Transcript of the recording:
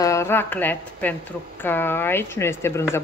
Raclette, pentru că aici nu este brânză.